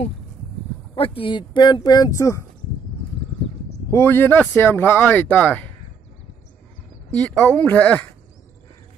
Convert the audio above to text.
A ki-it penpen chu huiyin asem lha ahitai. It aum lheh e.